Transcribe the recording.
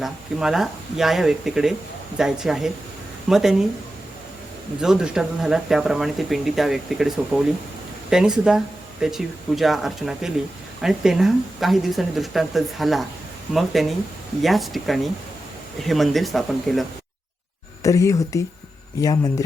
की मला या या व्यक्तीकडे जायचे आहे. मग त्यांनी जो दृष्टांत झाला त्याप्रमाणे ती पिंडी त्या व्यक्तीकडे सोपवली. त्यांनीसुद्धा त्याची पूजा अर्चना केली आणि त्यांना काही दिवसांनी दृष्टांत झाला. मग त्यांनी याच ठिकाणी हे मंदिर स्थापन केलं. तर ही होती या मंदिर.